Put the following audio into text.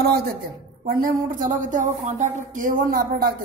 ಚಾಲೂ ಆಗ್ತೈತೆ. ಒಂದನೇ ಮೋಟ್ರ್ ಚಾಲೂ ಆಗುತ್ತೆ, ಅವಾಗ contactor K1 operate ಆಗ್ತೈತೆ.